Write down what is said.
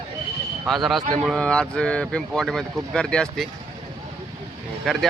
बाजार असल्यामुळं आज पिंपळवाडीमध्ये खूप गर्दी असते. गर्दी.